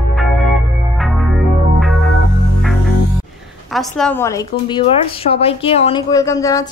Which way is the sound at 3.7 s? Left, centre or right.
Centre.